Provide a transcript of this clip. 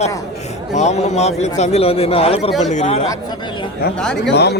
மாமனும் மாப்பிள்ளை சந்தையில் வந்து என்ன அலப்பறை பண்ணுகிறீங்களா? மாமன்.